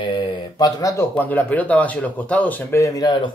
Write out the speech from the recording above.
Patronato, cuando la pelota va hacia los costados, en vez de mirar a los